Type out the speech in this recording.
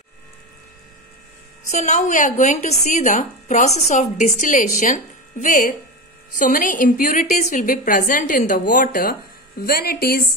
So now we are going to see the process of distillation, where so many impurities will be present in the water. When it is